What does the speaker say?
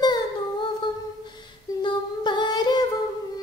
നോവും നൊമ്പരവും.